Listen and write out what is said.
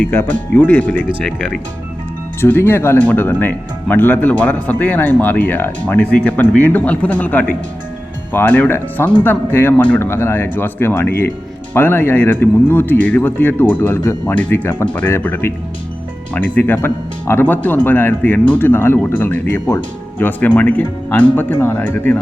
കാപ്പൻ UDFിലേക്ക് ചേക്കേറി. ചുരുങ്ങിയ കാലം കൊണ്ട് തന്നെ മണ്ഡലത്തിൽ വളരെ ശ്രദ്ധേയനായി മാറിയ മാണി സി കാപ്പൻ വീണ്ടും അത്ഭുതങ്ങൾ കാട്ടി. പാലയുടെ സ്വന്തം KM മാണിയുടെ മകനായ ജോസ് കെ മാണിയെ 15,378 വോട്ടുകൾക്ക് മാണി സി കാപ്പൻ പരാജയപ്പെടുത്തി. മാണി സി കാപ്പൻ 69,804 വോട്ടുകൾ നേടിയപ്പോൾ ജോസ് കെ മാണിക്ക് 54,400.